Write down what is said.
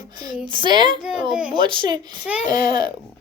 Це більше.